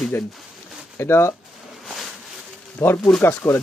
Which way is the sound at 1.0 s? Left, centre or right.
Left.